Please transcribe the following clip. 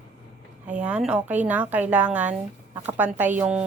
Ayan, okay na. Kailangan nakapantay yung